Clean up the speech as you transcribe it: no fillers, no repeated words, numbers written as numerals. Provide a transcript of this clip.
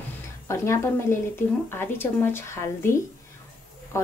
और यहाँ पर मैं ले लेती हूँ आधी चम्मच हल्दी। और